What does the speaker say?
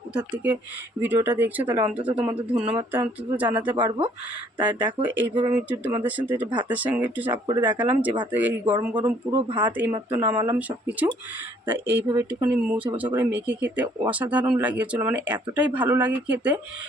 কোথার থেকে ভিডিওটা দেখছো, তাহলে অন্তত তোমাদের ধন্যবাদটা অন্তত জানাতে পারবো। তাই দেখো এইভাবে আমি একটু তোমাদের সাথে একটু ভাতের সঙ্গে একটু সাফ করে দেখালাম যে ভাতে এই গরম গরম পুরো ভাত এইমাত্র নামালাম সব কিছু। তাই এইভাবে একটুখানি মোছা মোছা করে মেখে খেতে অসাধারণ লাগিয়েছিলো, মানে এতটাই ভালো লাগে খেতে।